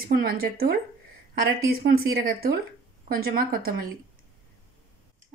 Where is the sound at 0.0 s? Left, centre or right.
Right.